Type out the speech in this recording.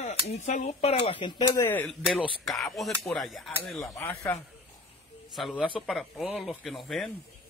Un saludo para la gente de Los Cabos, de por allá, de la Baja. Saludazo para todos los que nos ven.